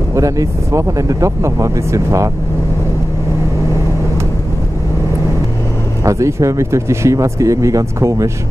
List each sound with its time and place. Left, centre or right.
0.1 s speech: right
6.0 s speech: right